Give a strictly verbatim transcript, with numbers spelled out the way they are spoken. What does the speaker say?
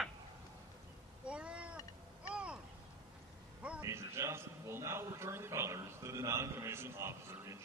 Order arms! Major Johnson will now return the colors to the non-commissioned officer in